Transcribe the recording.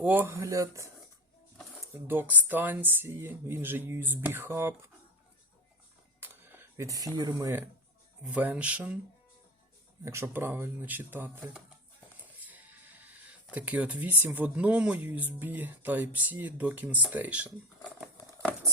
Огляд док-станції, він же USB Hub від фірми Vention, якщо правильно читати. Такий от 8 в одному USB Type-C Docking Station.